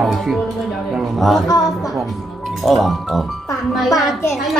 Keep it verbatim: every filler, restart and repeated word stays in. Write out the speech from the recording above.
啊，哦嘛，哦。八八嘅。